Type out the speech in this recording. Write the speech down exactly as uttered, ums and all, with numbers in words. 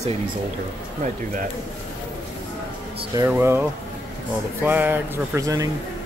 Sadie's older. Might do that. Stairwell, all the flags representing.